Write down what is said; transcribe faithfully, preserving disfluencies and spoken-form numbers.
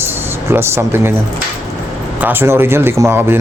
Plus something ganyan. Casio na original, di ko makakabili.